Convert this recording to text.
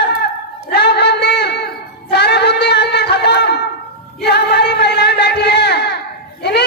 राम मंदिर, सारे मुद्दे आपके खत्म। ये हमारी महिलाएं बैठी हैं, इन्हीं।